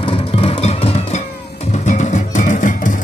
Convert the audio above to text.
(no speech)